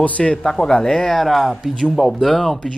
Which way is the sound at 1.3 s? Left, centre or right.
Centre.